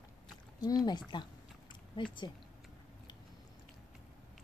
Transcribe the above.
맛있다. 맛있지?